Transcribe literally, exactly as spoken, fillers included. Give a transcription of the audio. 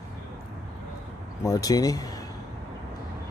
Martini.